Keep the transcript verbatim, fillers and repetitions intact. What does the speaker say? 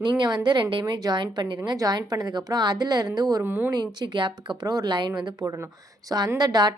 நீங்கள் வந்து ரெண்டையுமே ஜாயின் பண்ணிடுங்க. ஜாயின் பண்ணதுக்கப்புறம் அதிலேருந்து ஒரு மூணு இன்ச்சு கேப்புக்கு அப்புறம் ஒரு லைன் வந்து போடணும். ஸோ அந்த டாட்.